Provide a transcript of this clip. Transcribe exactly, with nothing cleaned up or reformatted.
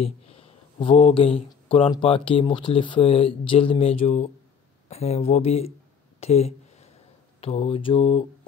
वो हो गई। कुरान पाक की मुख्तलिफ़ जिल्द में जो हैं वो भी थे। तो जो।